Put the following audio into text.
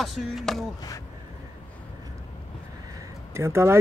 Tenta lá.